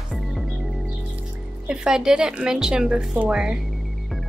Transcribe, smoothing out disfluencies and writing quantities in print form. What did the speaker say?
If I didn't mention before,